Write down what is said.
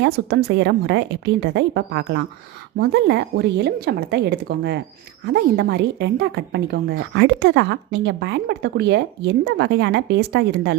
சுத்தம் செய்கிற முறை எப்படின்றத இப்போ பார்க்கலாம். முதல்ல ஒரு எலுமிச்சம்பழத்தை எடுத்துக்கோங்க. அதை இந்த மாதிரி ரெண்டாக கட் பண்ணிக்கோங்க. அடுத்ததாக நீங்கள் பயன்படுத்தக்கூடிய எந்த வகையான பேஸ்ட்டாக இருந்தாலும்